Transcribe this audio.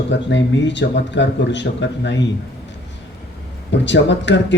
शकत नाही, मी चमत्कार करू शकत नाही, पण चमत्कार.